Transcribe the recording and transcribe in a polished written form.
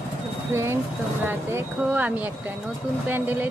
Friends, তোমরা দেখো আমি একটা নতুন প্যান্ডেলে।